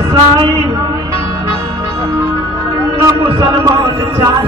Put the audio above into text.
ईसाई न मुसलमान।